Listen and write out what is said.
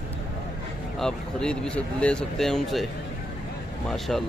आप ख़रीद भी ले सकते हैं उनसे माशाअल्लाह।